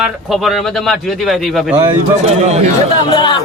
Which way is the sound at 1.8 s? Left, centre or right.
Centre.